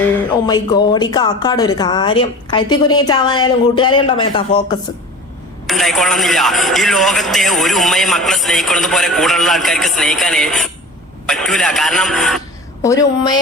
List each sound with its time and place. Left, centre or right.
0.4 s speech: centre
5.6 s speech: centre